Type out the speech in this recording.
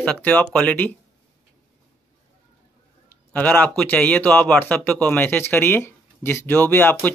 सकते हो आप क्वालिटी। अगर आपको चाहिए तो आप व्हाट्सएप पे मैसेज करिए, जो भी आपको।